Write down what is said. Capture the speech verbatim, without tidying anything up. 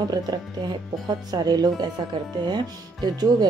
व्रत रखते हैं, बहुत सारे लोग ऐसा करते हैं। तो जो।